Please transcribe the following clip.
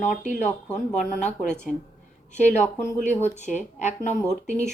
9টি লক্ষণ বর্ণনা করেছেন। সেই লক্ষণগুলি হচ্ছে, 1 নম্বর, তিনি